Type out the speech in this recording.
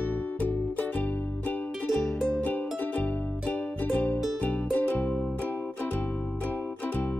(no speech)